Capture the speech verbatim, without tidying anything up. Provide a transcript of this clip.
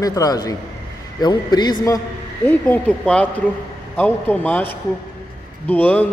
Metragem. É um Prisma um ponto quatro automático do ano.